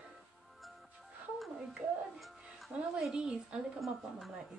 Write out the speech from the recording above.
Oh my god. When I wear these, I look at my bum, I'm like,